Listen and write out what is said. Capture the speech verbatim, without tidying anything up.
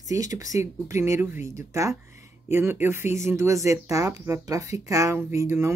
Assiste o primeiro vídeo, tá? Eu, eu fiz em duas etapas pra ficar um vídeo não